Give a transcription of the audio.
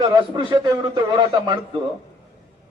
ಅಸ್ಪೃಶ್ಯತೆ ವಿರುದ್ಧ ಹೋರಾಟ ಮಾಡಿದ್ದು.